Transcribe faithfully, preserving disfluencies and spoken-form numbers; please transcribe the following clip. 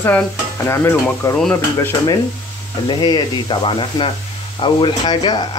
مثلا هنعمله مكرونه بالبشاميل اللي هي دي. طبعا إحنا أول حاجة.